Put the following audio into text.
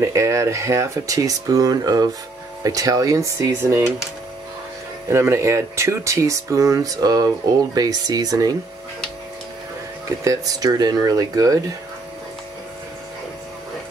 I'm going to add a half a teaspoon of Italian seasoning, and I'm going to add 2 teaspoons of Old Bay seasoning. Get that stirred in really good.